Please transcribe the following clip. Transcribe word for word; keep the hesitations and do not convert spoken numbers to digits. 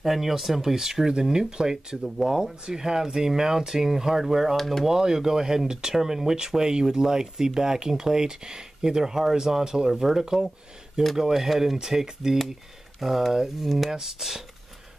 And you'll simply screw the new plate to the wall. Once you have the mounting hardware on the wall, you'll go ahead and determine which way you would like the backing plate, either horizontal or vertical. You'll go ahead and take the uh, Nest